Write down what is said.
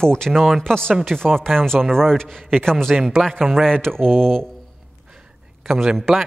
49 plus £75 on the road. It comes in black and red, or comes in black.